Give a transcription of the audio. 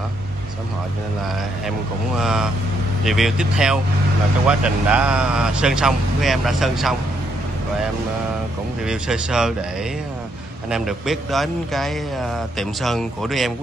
Xóm hội cho nên là em cũng review tiếp theo là cái quá trình đã sơn xong, đứa em đã sơn xong, và em cũng review sơ sơ để anh em được biết đến cái tiệm sơn của đứa em.